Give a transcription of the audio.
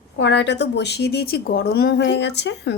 কড়াইটা তো বসিয়ে দিয়েছি, গরমও হয়ে গেছে। আমি